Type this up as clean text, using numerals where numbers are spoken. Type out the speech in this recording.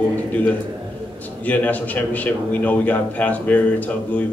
What we can do to get a national championship, and we know we got past very, very tough Louisville.